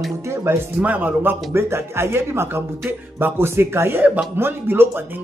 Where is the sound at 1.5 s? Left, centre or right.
Right.